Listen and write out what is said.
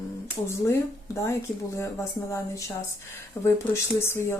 узли, да, які були у вас на даний час. Ви пройшли своє.